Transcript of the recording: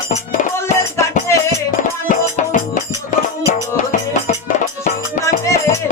জলের ঘাটে প্রাণ বন্ধু কদম তলে। মুর্শিদ নামে।